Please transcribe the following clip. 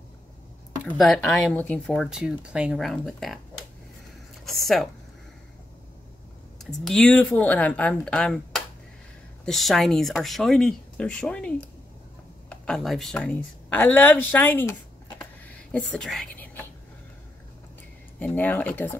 But I am looking forward to playing around with that. So it's beautiful, and the shinies are shiny. They're shiny. I love shinies. I love shinies. It's the dragon in me. And now it doesn't.